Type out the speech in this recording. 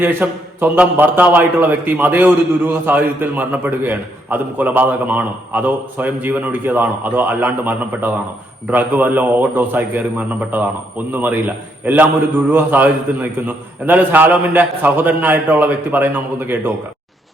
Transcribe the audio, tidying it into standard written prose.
ശേഷം സ്വന്തം ഭർത്താവായിട്ടുള്ള വ്യക്തിയും അതേ ഒരു ദുരൂഹ സാഹചര്യത്തിൽ മരണപ്പെടുകയാണ്. അതും കൊലപാതകമാണോ, അതോ സ്വയം ജീവൻ ഒടുക്കിയതാണോ, അതോ അല്ലാണ്ട് മരണപ്പെട്ടതാണോ, ഡ്രഗ് വല്ലതും ഓവർഡോസായി കയറി മരണപ്പെട്ടതാണോ, ഒന്നും അറിയില്ല. എല്ലാം ഒരു ദുരൂഹ സാഹചര്യത്തിൽ നിൽക്കുന്നു. എന്നാലും ശാലോമിന്റെ സഹോദരനായിട്ടുള്ള വ്യക്തി പറയുന്ന നമുക്കൊന്ന് കേട്ടു നോക്കാം.